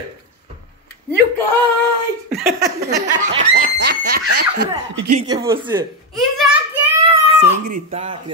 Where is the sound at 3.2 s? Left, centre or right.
Right.